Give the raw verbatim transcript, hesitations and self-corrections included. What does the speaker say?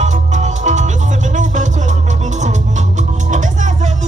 Mese me ne wo bɛto adwuma bi to bi. Ɛbɛsɛ sɛ.